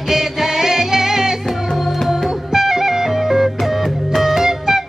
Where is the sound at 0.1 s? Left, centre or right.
Centre.